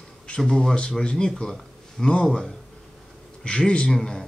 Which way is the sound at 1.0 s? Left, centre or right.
Centre.